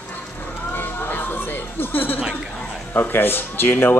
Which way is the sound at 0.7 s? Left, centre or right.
Left.